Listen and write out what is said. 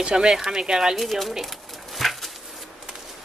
Hombre, déjame que haga el vídeo, hombre.